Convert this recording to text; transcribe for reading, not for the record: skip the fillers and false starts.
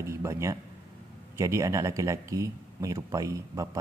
Banyak, jadi anak laki-laki menyerupai bapa.